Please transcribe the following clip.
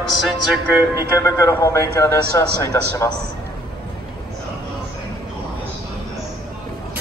新宿池袋方面行きの電車発車いたします。